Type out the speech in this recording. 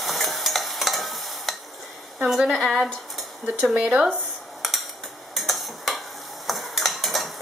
I'm going to add the tomatoes.